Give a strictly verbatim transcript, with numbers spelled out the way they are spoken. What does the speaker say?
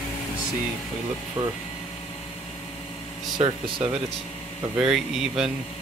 You can see if we look for the surface of it, it's a very even.